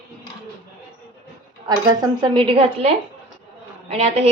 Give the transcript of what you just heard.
अर्धा चमचा मीठ घातले आणि आता हे.